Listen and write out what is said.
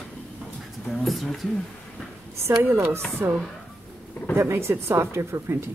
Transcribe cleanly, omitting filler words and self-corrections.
To demonstrate you. Cellulose, so that makes it softer for printing.